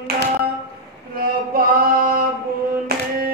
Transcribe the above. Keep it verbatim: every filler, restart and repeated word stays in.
रबाब ने।